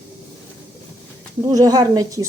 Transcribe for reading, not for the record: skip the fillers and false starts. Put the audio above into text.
Дуже гарне тісто.